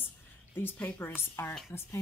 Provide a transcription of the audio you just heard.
This paper